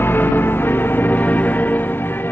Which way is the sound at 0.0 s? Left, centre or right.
Left.